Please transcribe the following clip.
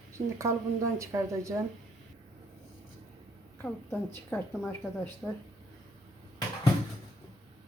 Şimdi kalıbından çıkartacağım. Kalıptan çıkarttım arkadaşlar.